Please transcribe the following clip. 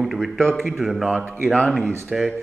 To be Turkey to the north, Iran east है।